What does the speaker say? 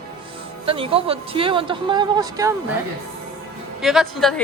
일단 이거 뭐 뒤에 먼저 한번 해보고 싶긴 한데. 얘가 진짜.